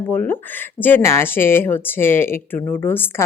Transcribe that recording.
বলল যে না, সে হচ্ছে একটু নুডলস।